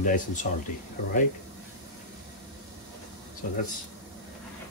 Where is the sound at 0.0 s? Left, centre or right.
Left.